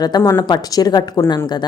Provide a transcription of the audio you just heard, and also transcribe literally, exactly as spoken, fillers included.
తర్వాత మొన్న పట్టు చీర కట్టుకున్నాను కదా.